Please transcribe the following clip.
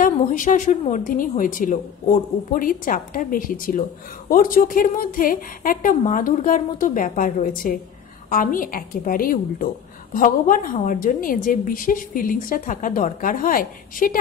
মহিষাসুর মর্দিনী হয়েছিল, ওর উপরই চাপটা বেশি ছিল। ওর চোখের মধ্যে একটা মা দুর্গার মতো ব্যাপার রয়েছে। আমি একেবারেই উল্টো। ভগবান হওয়ার জন্যে যে বিশেষ ফিলিংসটা থাকা দরকার হয় সেটা।